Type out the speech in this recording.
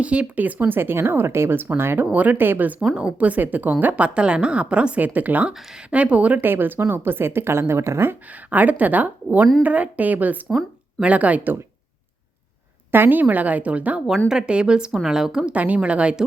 Heap teaspoon சேர்த்திங்கன்னா ஒரு table spoon ஆகிடும். 1 டேபிள் ஸ்பூன் உப்பு சேர்த்துக்கோங்க. பத்தலைன்னா அப்புறம் சேர்த்துக்கலாம். நான் இப்போ 1 டேபிள் ஸ்பூன் உப்பு சேர்த்து கலந்து விட்டுறேன். அடுத்ததாக 1.5 டேபிள் ஸ்பூன் மிளகாய்த்தூள், தனி மிளகாய்த்தூள் தான். 1.5 டேபிள் ஸ்பூன் அளவுக்கும் தனி மிளகாய்த்தூள்.